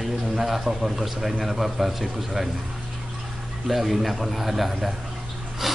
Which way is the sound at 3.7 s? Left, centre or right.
Centre.